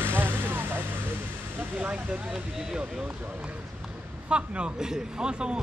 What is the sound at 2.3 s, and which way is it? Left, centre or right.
Speech, centre.